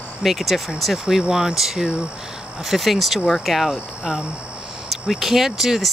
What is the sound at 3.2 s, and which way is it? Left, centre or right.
Speech, centre.